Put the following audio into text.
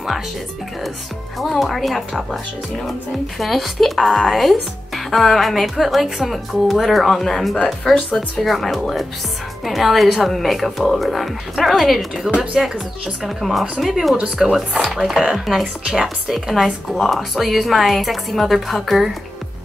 Lashes because, hello, I already have top lashes, you know what I'm saying? Finish the eyes. I may put like some glitter on them, but first let's figure out my lips. Right now they just have makeup all over them. I don't really need to do the lips yet because it's just gonna come off, so maybe we'll just go with like a nice chapstick, a nice gloss. I'll use my Sexy Mother Pucker.